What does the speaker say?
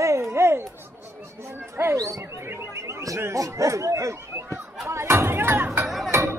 Hey, hey. Hey. Hey, hey.